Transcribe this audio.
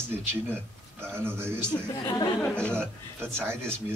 China, Bayern oder Österreich. Also verzeiht es mir.